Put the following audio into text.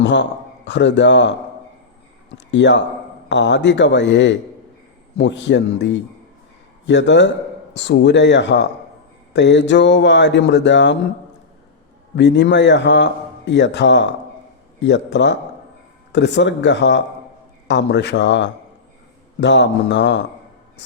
ഹൃദ യ ആദികവയേ മുഹ്യന്തി യത് സൂരയഃ തേജോവാരിമൃദാം വിനിമയഃ യഥാ യത്ര ത്രിസർഗഃ അമൃഷാ ധാംന.